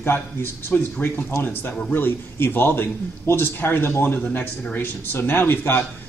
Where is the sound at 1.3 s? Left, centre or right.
Left.